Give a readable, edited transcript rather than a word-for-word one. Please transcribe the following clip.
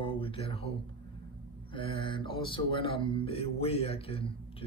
We get home. And also when I'm away, I can